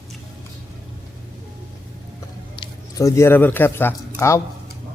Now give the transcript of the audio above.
Saudi আরবের খেপসা খাও।